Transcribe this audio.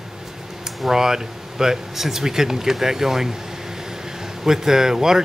rod, but since we couldn't get that going with the water